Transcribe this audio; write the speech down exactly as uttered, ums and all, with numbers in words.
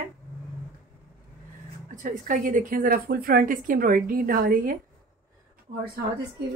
अच्छा, इसका ये देखें ज़रा, फुल फ्रंट इसकी एम्ब्रॉयडरी आ रही है और साथ इसकी।